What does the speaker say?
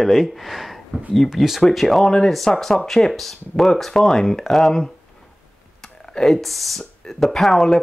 Really, you switch it on and it sucks up chips. Works fine. It's the power level.